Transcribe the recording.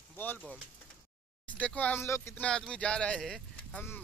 बोल बम। देखो हम लोग कितना आदमी जा रहे हैं। हम।